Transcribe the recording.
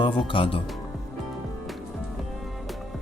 Авокадо.